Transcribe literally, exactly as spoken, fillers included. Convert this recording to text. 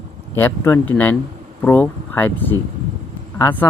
F twenty nine Pro five G. আজ।